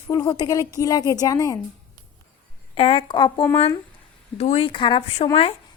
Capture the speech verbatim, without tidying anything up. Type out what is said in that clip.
হতে গেলে কি লাগে জানেন? এক অপমান, দুই খারাপ সময়।